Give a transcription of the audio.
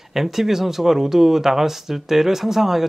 MTB 선수가 road 나갔을 때를 상상하기가.